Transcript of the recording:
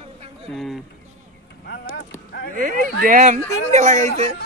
এই ড্যাম তিনটে লাগাইছে।